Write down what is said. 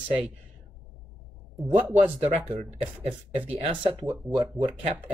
Say, what was the record if the asset were kept